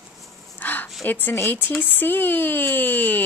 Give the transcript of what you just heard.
It's an ATC.